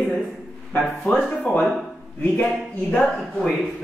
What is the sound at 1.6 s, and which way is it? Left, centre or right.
Speech, centre.